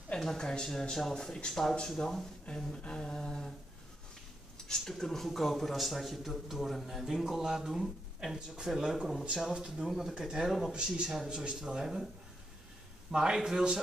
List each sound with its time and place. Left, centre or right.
0.2 s speech: centre
2.4 s a sound: left
4.6 s speech: centre
9.8 s speech: centre
13.1 s speech: centre